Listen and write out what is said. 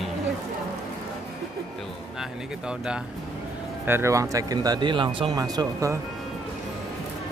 Tuh. Nah, ini kita udah dari ruang check-in tadi langsung masuk ke.